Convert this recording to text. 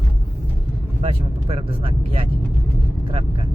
Бачимо попереду знак 5.